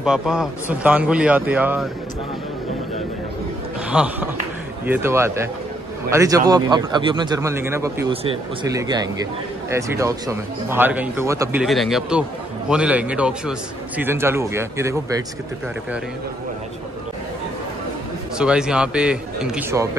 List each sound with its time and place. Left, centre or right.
0.0 s a man's voice: centre
3.9 s a man's voice: centre
18.4 s a man's voice: centre